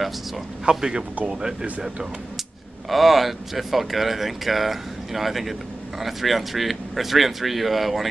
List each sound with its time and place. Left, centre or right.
0.7 s speech: centre
2.9 s speech: centre